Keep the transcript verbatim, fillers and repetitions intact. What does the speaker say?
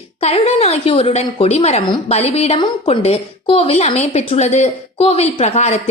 கருடன் ஆகியோருடன் கொடிமரமும் பலிபீடமும் கொண்டு கோவில் அமையப்பெற்றுள்ளது. கோவில் பிரகாரத்தில்.